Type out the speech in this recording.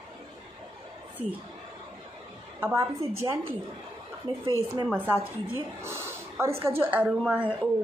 सी, अब आप इसे जेंटली अपने फेस में मसाज कीजिए और इसका जो अरोमा है, ओ।